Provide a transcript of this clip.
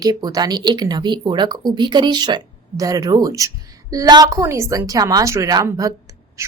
પોતાની એક નવી ઓળખ ઊભી કરી છે. દરરોજ લાખોની સંખ્યામાં શ્રીરામ ભક્ત.